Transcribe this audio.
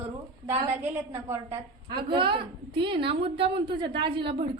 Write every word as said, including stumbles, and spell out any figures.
करू. दादा गेलेत ना कोर्टात, ते अगं, ती ना मुद्दा म्हणून तुझ्या दाजीला भडक.